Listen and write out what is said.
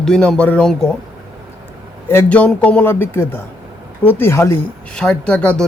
2 নম্বরের অঙ্ক। একজন কমলা বিক্রেতা প্রতি হালি 60 টাকা দরে।